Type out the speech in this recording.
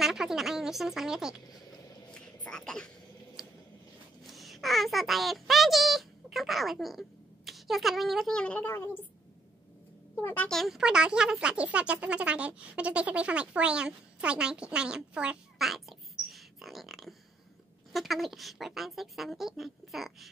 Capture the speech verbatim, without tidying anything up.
Amount of protein that my nutritionist wanted me to take. So that's good. Oh, I'm so tired. Benji! Come cuddle with me. He was cuddling me with me a minute ago, and then he just... He went back in. Poor dog. He hasn't slept. He slept just as much as I did, which is basically from like four A M to like nine p nine A M four, five, six, seven, eight, nine. Probably four, five, six, seven, eight, nine. So.